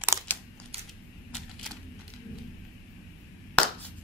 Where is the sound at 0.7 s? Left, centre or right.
Centre.